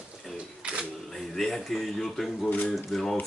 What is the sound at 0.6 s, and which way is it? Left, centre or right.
Camera, centre.